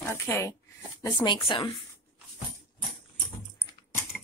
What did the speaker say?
Okay, let's make some.